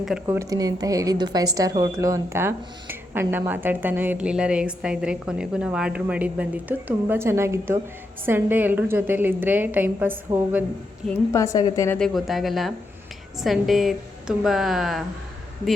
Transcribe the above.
ಕರ್ಕೊಬರ್ತೀನಿ ಅಂತ ಹೇಳಿದ್ದು 5 star hotel ಅಂತ. ಅಣ್ಣ ಮಾತಾಡ್ತಾನೆ ಇರಲಿಲ್ಲ, ರೇಗಿಸ್ತಾ ಇದ್ದರೆ. ಕೊನೆಗೂ ನಾವು ಆರ್ಡ್ರ್ ಮಾಡಿದ್ದು ಬಂದಿತ್ತು, ತುಂಬ ಚೆನ್ನಾಗಿತ್ತು. ಸಂಡೇ ಎಲ್ಲರ ಜೊತೇಲಿದ್ದರೆ ಟೈಮ್ ಪಾಸ್ ಹೋಗೋದು ಹೆಂಗೆ ಪಾಸ್ ಆಗುತ್ತೆ ಅನ್ನೋದೇ ಗೊತ್ತಾಗಲ್ಲ. ಸಂಡೇ ತುಂಬ.